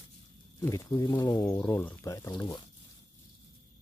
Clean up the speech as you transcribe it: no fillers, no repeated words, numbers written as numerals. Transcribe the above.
Nggitku iki mung loro lur, bae telu kok.